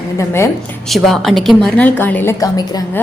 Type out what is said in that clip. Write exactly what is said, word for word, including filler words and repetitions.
நம்ம சிவா. அன்னைக்கு மறுநாள் காலையில் காமிக்கிறாங்க.